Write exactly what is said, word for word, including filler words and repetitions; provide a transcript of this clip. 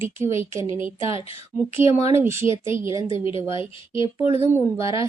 ஒதுக்கி வைக்க நினைத்தால் முக்கியமான விஷயத்தை இழந்து விடுவாய். எப்பொழுதும் உன் வராகி.